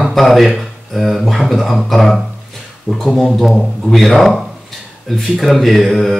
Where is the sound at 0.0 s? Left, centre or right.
Centre.